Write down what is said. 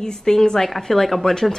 These things like I feel like a bunch of